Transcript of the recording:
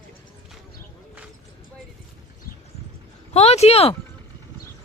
હું થયું?